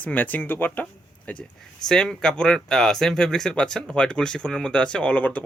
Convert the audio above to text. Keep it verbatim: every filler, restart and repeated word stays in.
Matching dupatta. এই যে same কাপড়ের, সেম ফেব্রিক্সের পাচ্ছেন, হোয়াইট গোল্ড শিফনের মধ্যে আছে, অল ওভার।